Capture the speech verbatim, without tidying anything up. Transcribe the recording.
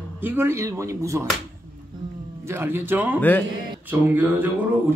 이걸 일본이 무서워하는 거예요. 이제 알겠죠? 네. 종교적으로 우리.